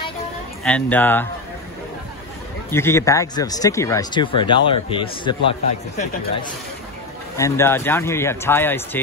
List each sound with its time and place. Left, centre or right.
0.7 s speech: centre
2.7 s speech: centre